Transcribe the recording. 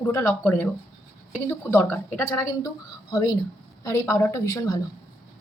পুরোটা লক করে নেব। এটা কিন্তু খুব দরকার, এটা ছাড়া কিন্তু হবেই না। আর এই পাউডারটা ভীষণ ভালো।